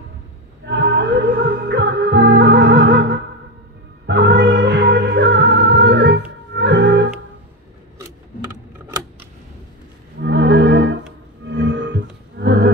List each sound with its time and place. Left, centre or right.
0.7 s music: right
10.2 s music: right